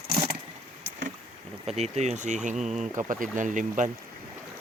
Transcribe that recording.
Meron pa dito yung sihing kapatid ng limban.